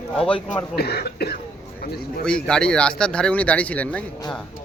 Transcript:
অভয় কুমার কুণ্ডু। ওই গাড়ি রাস্তার ধারে উনি দাঁড়িয়ে ছিলেন নাকি? হ্যাঁ।